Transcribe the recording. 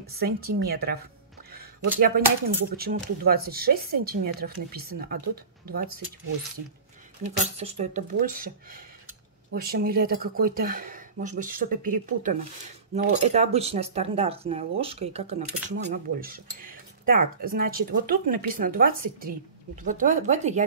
сантиметров. Вот я понять не могу, почему тут 26 сантиметров написано, а тут 28. Мне кажется, что это больше. В общем, или это какой-то, может быть, что-то перепутано. Но это обычная стандартная ложка, и как она, почему она больше? Так, значит, вот тут написано 23. Вот в это я